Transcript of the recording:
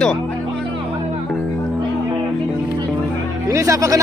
Ini siapa kena?